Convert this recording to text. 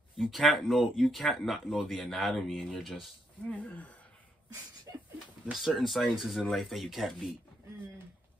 You can't not know the anatomy and you're just... There's certain sciences in life that you can't beat.